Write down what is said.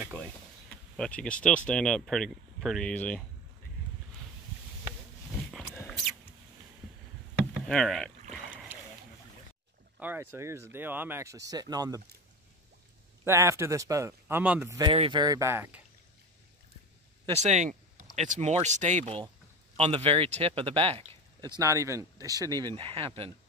But you can still stand up pretty easy. All right. All right, so here's the deal. I'm actually sitting on the aft of this boat. I'm on the very, very back. This thing, it's more stable on the very tip of the back. It's not even, it shouldn't even happen.